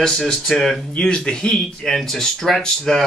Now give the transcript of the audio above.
This is to use the heat and to stretch the